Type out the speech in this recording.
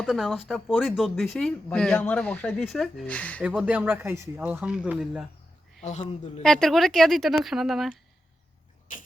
নামাজটা পড়ি দৌড় দিছি, ভাইয়া আমারে বসাই দিছে, এরপর দিয়ে আমরা খাইছি। আলহামদুলিল্লাহ, আলহামদুলিল্লাহ। এত করে কে দিত না খানা দানা?